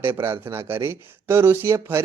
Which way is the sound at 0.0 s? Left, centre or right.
Right.